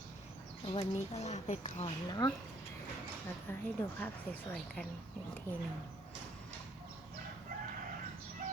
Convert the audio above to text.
วันนี้ก็ลาไปก่อนเนาะ แล้วก็ให้ดูภาพสวยๆกันอีกทีหนึ่ง